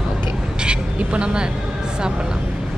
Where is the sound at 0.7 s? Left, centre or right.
Right.